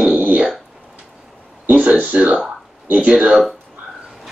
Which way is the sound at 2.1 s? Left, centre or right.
Right.